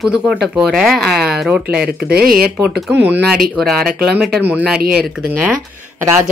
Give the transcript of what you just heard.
புதுக்கோட்டை போகிற ரோட்டில் இருக்குது. ஏர்போர்ட்டுக்கு முன்னாடி ஒரு அரை கிலோமீட்டர் முன்னாடியே இருக்குதுங்க. ராஜா.